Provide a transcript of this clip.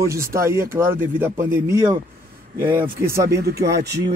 Hoje está aí, é claro, devido à pandemia. Eu fiquei sabendo que o Ratinho